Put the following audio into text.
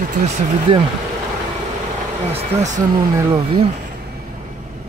Trebuie să vedem asta, să nu ne lovim.